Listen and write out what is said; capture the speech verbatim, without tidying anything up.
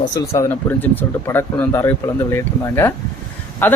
வசூல் சாதனை புரிஞ்சுன்னு சொல்லிட்டு படக்குழு வந்து அறிவிப்பில் வந்து வெளியிட்டிருந்தாங்க.